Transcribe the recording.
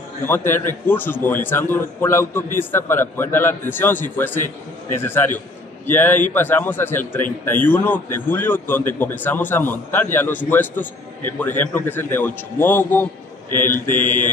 Y vamos a tener recursos movilizando por la autopista para poder dar la atención si fuese necesario. Ya de ahí pasamos hacia el 31 de julio, donde comenzamos a montar ya los puestos, por ejemplo, que es el de Ochomogo, el de